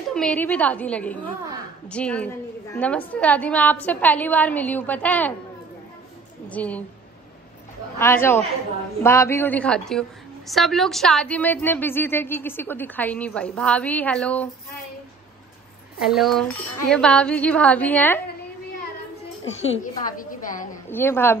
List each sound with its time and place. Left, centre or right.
0.1 s a woman's voice: centre
6.5 s a woman's voice: centre
8.0 s a man's voice: centre
16.0 s a woman's voice: centre
19.8 s a woman's voice: left
20.9 s a man's voice: centre